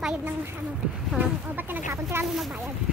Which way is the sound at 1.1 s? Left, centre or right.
Right.